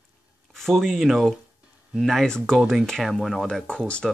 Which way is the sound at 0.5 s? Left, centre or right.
Centre.